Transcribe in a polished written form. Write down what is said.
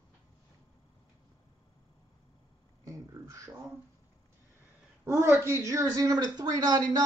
Andrew Shaw. Rookie jersey number 399.